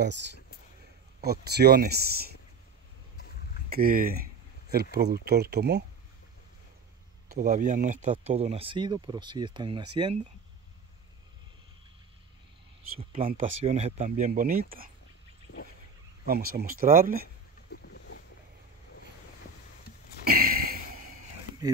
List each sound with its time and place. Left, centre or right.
1.2 s speech: right
3.7 s speech: right
7.2 s speech: centre
12.9 s speech: centre
16.3 s speech: right
17.6 s boat: left
20.2 s a sound: right